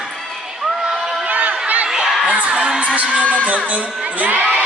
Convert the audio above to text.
한 3, 40년만 더 할까요? 우리?